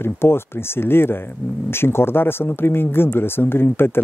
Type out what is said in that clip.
post, prin silire și încordare, să nu primim gândurile, să nu primim petele.